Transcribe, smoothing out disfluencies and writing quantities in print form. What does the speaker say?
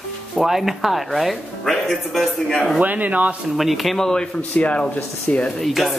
Why not, right? Right? It's the best thing ever. When in Austin, when you came all the way from Seattle just to see it, you got to.